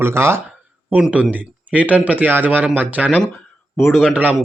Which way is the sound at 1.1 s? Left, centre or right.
Right.